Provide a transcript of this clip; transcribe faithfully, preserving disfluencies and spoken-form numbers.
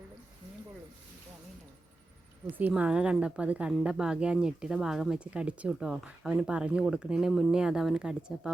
ഇനിയും പൊള്ളും, പണിയുണ്ടാവും. ഈ മാങ്ങ കണ്ടപ്പോൾ അത് കണ്ട ഭാഗം ആ ഞെട്ടിയുടെ ഭാഗം വെച്ച് കടിച്ചു കേട്ടോ. അവന് പറഞ്ഞു കൊടുക്കുന്നതിന് മുന്നേ അത് അവൻ കടിച്ചപ്പോൾ.